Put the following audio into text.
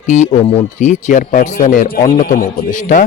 ও মন্ত্রী চেয়ারপারসনের অন্যতম উপদেষ্টা।